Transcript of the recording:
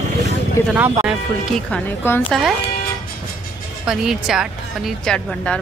कितना फुल्की खाने। कौन सा है? पनीर चाट, पनीर चाट भंडार।